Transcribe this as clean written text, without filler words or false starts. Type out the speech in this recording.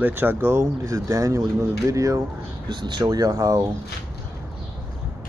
Let y'all go. This is Daniel with another video, just to show y'all how.